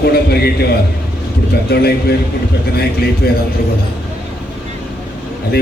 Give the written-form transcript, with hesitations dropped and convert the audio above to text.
కూడా పరిగెట్టేవారు. ఇప్పుడు పెద్దవాళ్ళు అయిపోయారు, ఇప్పుడు పెద్ద నాయకులు అయిపోయారు అందరూ కూడా. అదే.